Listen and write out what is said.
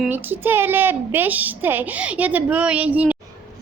22 TL, 5 TL ya da böyle yine.